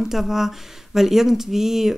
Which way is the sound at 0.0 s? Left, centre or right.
Centre.